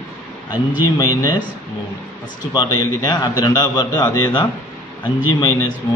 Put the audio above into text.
5 minus 3. First பார்ட்டை எழுதிட்டேன். அடுத்து ரெண்டாவது பார்ட்டு அதே தான், 5 மைனஸ் 3.